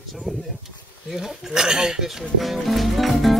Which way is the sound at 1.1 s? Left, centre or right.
Centre.